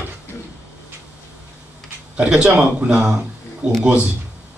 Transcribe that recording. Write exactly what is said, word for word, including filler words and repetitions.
Katika chama kuna uongozi.